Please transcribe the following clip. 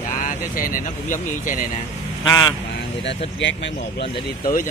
Dạ, cái xe này nó cũng giống như cái xe này nè. Ha. Mà người ta thích gác máy một lên để đi tưới cho.